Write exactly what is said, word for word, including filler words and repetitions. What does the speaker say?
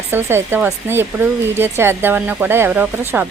Parcels అయితే వస్తున్నాయి. ఎప్పుడు వీడియో చేద్దామన్నా కూడా ఎవరో ఒకరు షాప్.